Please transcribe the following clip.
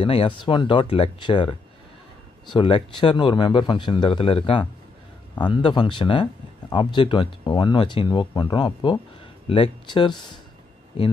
S1 dot lecture. So லெக்சர்னு ஒரு member function இந்த இடத்துல இருக்கா, அந்த ஃபங்க்ஷனை ஆப்ஜெக்ட் ஒன் வச்சு இன்வோக் பண்ணுறோம். அப்போது லெக்சர்ஸ்.